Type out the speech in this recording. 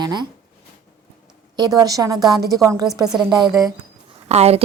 ഏത് വർഷമാണ് ഗാന്ധിജി കോൺഗ്രസ് പ്രസിഡന്റ് ആയത്?